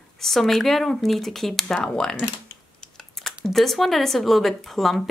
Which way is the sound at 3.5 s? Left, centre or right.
Centre.